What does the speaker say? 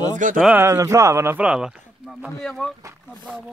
А, направо, направо. Налево, направо.